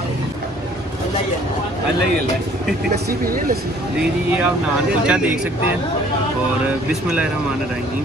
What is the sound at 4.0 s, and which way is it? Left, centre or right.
Speech, centre.